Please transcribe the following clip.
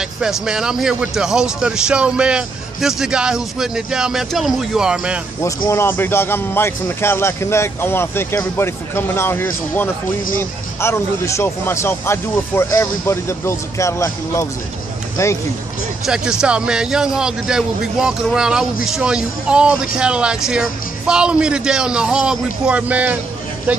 Fest, man. I'm here with the host of the show, man. This is the guy who's putting it down, man. Tell him who you are, man. What's going on, big dog? I'm Mike from the Cadillac Connect. I want to thank everybody for coming out here. It's a wonderful evening. I don't do this show for myself. I do it for everybody that builds a Cadillac and loves it. Thank you. Check this out, man. Young Hog today will be walking around. I will be showing you all the Cadillacs here. Follow me today on the Hog Report, man. They